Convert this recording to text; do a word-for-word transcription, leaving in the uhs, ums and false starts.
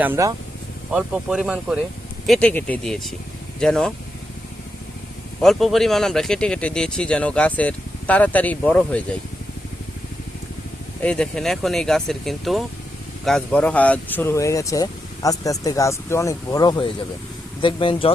আমরা অল্প পরিমাণ করে কেটে কেটে দিয়েছি, যেন অল্প পরিমাণ আমরা কেটে কেটে দিয়েছি যেন গাছের তাড়াতাড়ি বড় হয়ে যায়। এই দেখেন, এখন এই গাছের কিন্তু গাছ বড় হওয়া শুরু হয়ে গেছে। আস্তে আস্তে গাছটি অনেক বড় হয়ে যাবে, দেখবেন।